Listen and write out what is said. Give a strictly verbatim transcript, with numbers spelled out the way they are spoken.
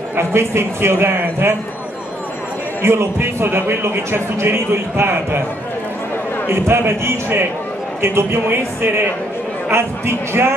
A questa infiorata io l'ho preso da quello che ci ha suggerito il Papa. Il Papa dice che dobbiamo essere artigiani.